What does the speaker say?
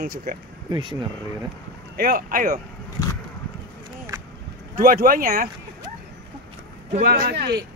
Juga. Wih, ngeri, Rek. Ayo, ayo. Dua-duanya. Dua lagi.